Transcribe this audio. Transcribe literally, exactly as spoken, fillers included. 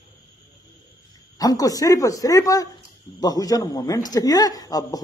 हमको सिर्फ सिर्फ बहुजन मूवमेंट चाहिए और।